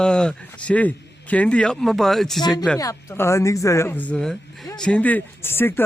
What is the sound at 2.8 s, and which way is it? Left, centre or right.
Speech, centre.